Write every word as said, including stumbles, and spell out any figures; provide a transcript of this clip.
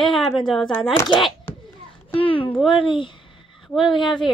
It happens all the time. I get. Hmm, what do you, what do we have here?